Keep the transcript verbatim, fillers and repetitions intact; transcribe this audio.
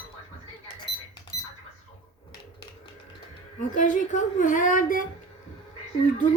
Arkadaşlar kalkmıyor herhalde, uyudular.